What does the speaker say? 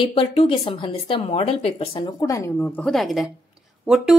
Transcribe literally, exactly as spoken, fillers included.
Paper ಟೂಗೆ ಸಂಬಂಧಿಸಿದ model papers ಅನ್ನು ಕೂಡ ನೀವು ನೋಡಬಹುದಾಗಿದೆ. ಒಟ್ಟು.